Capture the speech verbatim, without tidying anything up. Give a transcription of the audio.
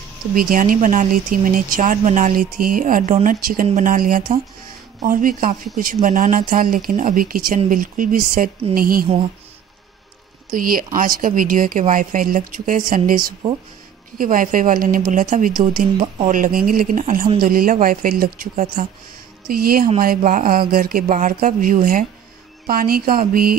तो बिरयानी बना ली थी मैंने, चाट बना ली थी, डोनट चिकन बना लिया था और भी काफ़ी कुछ बनाना था, लेकिन अभी किचन बिल्कुल भी सेट नहीं हुआ। तो ये आज का वीडियो है कि वाईफाई लग चुका है संडे सुबह, क्योंकि वाईफाई वाले ने बोला था अभी दो दिन और लगेंगे, लेकिन अल्हम्दुलिल्लाह वाईफाई लग चुका था। तो ये हमारे घर के बाहर का व्यू है। पानी का अभी।